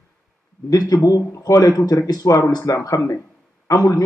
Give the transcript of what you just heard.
Nit ki bu xoolee tuuti rek histoire l'islam, xam ne amul ñu.